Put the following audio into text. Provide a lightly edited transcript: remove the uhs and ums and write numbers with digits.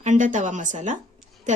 अंडा तवा मसाला.